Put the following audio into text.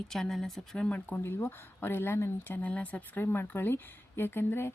ಚಾನಲ್ನ ಸಬ್ಸ್ಕ್ರೈಬ್ ಮಾಡ್ಕೊಂಡಿಲ್ವೋ ಅವರೆಲ್ಲ ನನ್ನ ಚಾನಲ್ನ ಸಬ್ಸ್ಕ್ರೈಬ್ ಮಾಡ್ಕೊಳ್ಳಿ. ಯಾಕಂದರೆ.